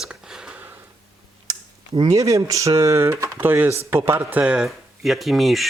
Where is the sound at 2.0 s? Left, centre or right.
Right.